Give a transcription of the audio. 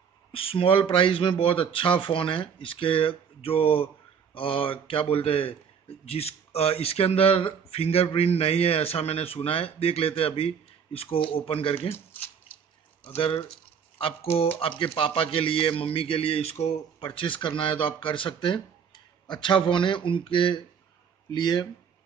Small price में बहुत अच्छा फ़ोन है। इसके जो क्या बोलते हैं, इसके अंदर फिंगरप्रिंट नहीं है ऐसा मैंने सुना है। देख लेते हैं अभी इसको ओपन करके। अगर आपको आपके पापा के लिए, मम्मी के लिए इसको परचेस करना है तो आप कर सकते हैं। अच्छा फ़ोन है उनके लिए।